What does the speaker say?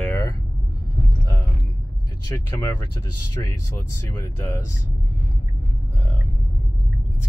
There. It should come over to the street, so let's see what it does. It's